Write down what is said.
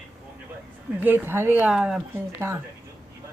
이게 다리가 안 아프니까.